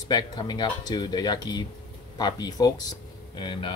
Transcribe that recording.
Respect coming up to the Yakipapi folks, and